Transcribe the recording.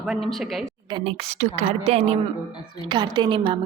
ಒಂದು ನಿಮಿಷ ಗೈಸ್. ಈಗ ನೆಕ್ಸ್ಟು ಕಾರ್ತ್ಯಾಯಿನಿ ಮ್ಯಾಮ್.